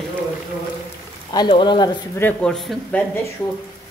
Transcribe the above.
Ali oraları süpüre görsün. Ben de şu.